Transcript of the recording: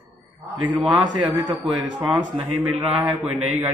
लेकिन वहाँ से अभी तक कोई रिस्पांस नहीं मिल रहा है, कोई नई गाड़ी।